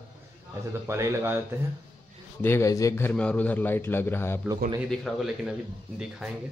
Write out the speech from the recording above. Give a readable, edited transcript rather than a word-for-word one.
ऐसे तो पहले ही लगा देते हैं। देखिए गाइस एक घर में और उधर लाइट लग रहा है, आप लोग को नहीं दिख रहा होगा लेकिन अभी दिखाएंगे।